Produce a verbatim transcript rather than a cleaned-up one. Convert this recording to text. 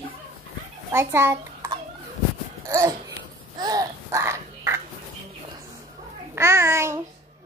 What's up? Bye.